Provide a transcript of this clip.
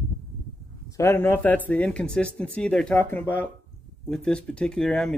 So I don't know if that's the inconsistency they're talking about with this particular ammunition.